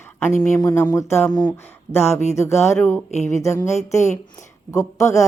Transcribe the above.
అని మేము నమ్ముతాము. దావీదు గారు ఏ విధంగా అయితే గొప్పగా.